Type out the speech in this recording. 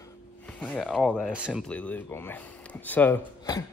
I got all that assembly lube on me. So.